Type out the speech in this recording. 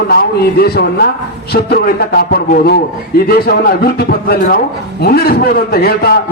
ನಾವು ಈ ದೇಶವನ್ನ ಶತ್ರುಗಳಿಂದ ಕಾಪಾಡಬಹುದು, ಈ ದೇಶವನ್ನ ಅಭಿವೃದ್ಧಿ ಪಥದಲ್ಲಿ ನಾವು ಮುನ್ನಡೆಸಬಹುದು ಅಂತ ಹೇಳ್ತಾ.